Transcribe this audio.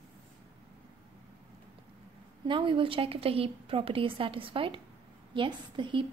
Now we will check if the heap property is satisfied. Yes, the heap